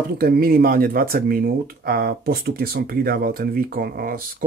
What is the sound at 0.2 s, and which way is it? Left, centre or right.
Speech, right.